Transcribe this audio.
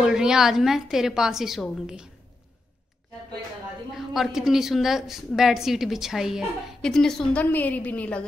बोल रही हैं आज मैं तेरे पास ही सोऊंगी। और कितनी सुंदर बेड शीट बिछाई है, इतनी सुंदर मेरी भी नहीं लग।